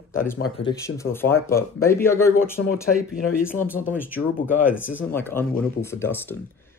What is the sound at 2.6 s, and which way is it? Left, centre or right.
Speech, left.